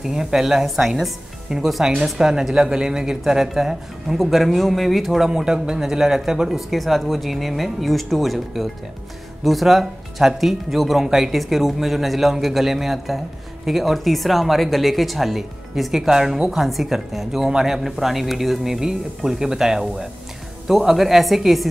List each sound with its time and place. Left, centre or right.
0.0 s speech: centre